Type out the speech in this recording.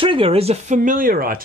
Trigger is a familiar item.